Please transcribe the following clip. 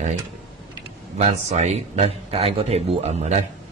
Đấy, van xoáy đây, các anh có thể bù ẩm ở đây.